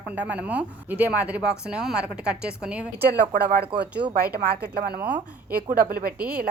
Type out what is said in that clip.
కాకుండా మనము ఇదే మాదిరి బాక్స్ను మరొకటి కట్ చేసుకుని కిచెన్లో కూడా వాడుకోవచ్చు. బయట మార్కెట్లో మనము ఎక్కువ డబ్బులు పెట్టి ఇలా.